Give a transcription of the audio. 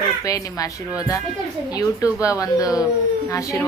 ಕೃಪೆ, ನಿಮ್ಮ ಆಶೀರ್ವಾದ, ಯೂಟ್ಯೂಬ ಒಂದು ಆಶೀರ್ವಾದ.